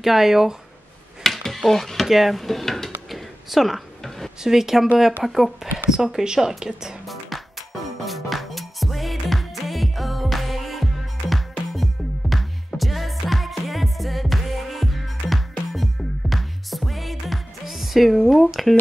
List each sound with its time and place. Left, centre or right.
0.0 s speech: centre
1.2 s a sound: centre
2.0 s speech: centre
3.1 s a sound: centre
4.4 s speech: centre
6.2 s speech: centre
7.1 s music: centre
18.5 s speech: centre